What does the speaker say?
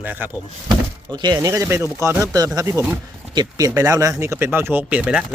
นะครับผม โอเค อันนี้ก็จะเป็นอุปกรณ์เพิ่มเติมนะครับที่ผมเก็บเปลี่ยนไปแล้วนะ นี่ก็เป็นเบ้าโช้คเปลี่ยนไปแล้ว